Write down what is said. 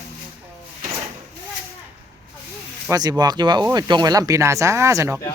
ว่าสิบอกอยู่ว่าโอ้ยจงไว้ลำปีหน้าซะสนอก